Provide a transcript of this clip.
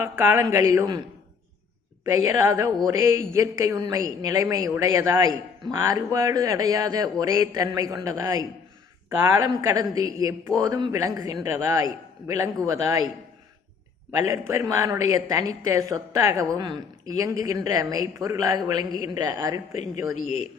காலங்களிலும் பெயராத ஒரே இயற்கை உண்மை நிலைமை உடையதாய், மாறுபாடு அடையாத ஒரே தன்மை கொண்டதாய், காலம் கடந்து எப்போதும் விளங்குகின்றதாய் விளங்குவதாய், வள்ளற்பெருமானுடைய தனித்த சொத்தாகவும் இயங்குகின்ற மெய்ப்பொருளாக விளங்குகின்ற அருட்பெருஞ்சோதியே.